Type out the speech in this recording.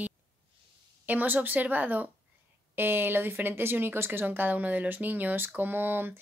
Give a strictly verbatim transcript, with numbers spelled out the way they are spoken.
Hemos observado eh, lo diferentes y únicos que son cada uno de los niños, cómo.